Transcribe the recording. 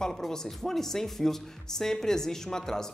Falo para vocês, fone sem fios, sempre existe um atraso.